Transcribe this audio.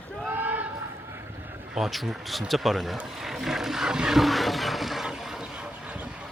와, 중국 진짜 빠르네요.